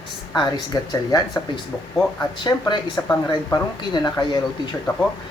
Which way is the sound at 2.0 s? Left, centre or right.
Centre.